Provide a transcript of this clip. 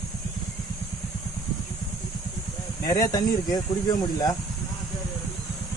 நிறைய தண்ணி இருக்கு, குடிக்கவே முடியல.